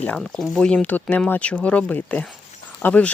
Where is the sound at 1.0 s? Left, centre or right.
Left.